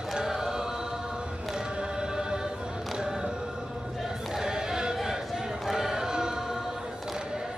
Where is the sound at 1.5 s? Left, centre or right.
Centre.